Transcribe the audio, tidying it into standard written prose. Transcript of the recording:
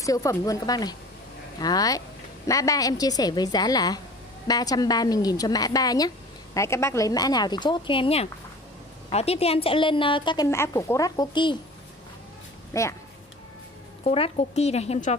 Siêu phẩm luôn các bác này. Đấy. Mã 3 em chia sẻ với giá là 330.000 cho mã 3 nhé. Đấy, các bác lấy mã nào thì chốt cho em nhá. Đó, tiếp theo em sẽ lên các cái mã của Korat Koki. Đây ạ. Korat Koki này em cho.